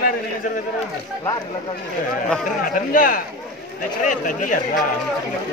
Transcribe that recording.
Lari, ngejar-ngejar ini. Lari lah kami. Enggak. Naik kereta dia lah.